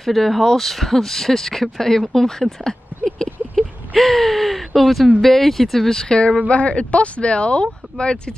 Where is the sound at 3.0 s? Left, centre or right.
Centre.